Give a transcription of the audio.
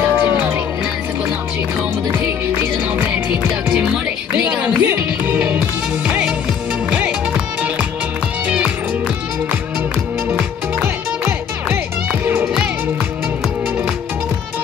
떡진 머리 난 상관없지. 코 묻은 티 삐져나온 팬티 떡진 머리 내가 하면.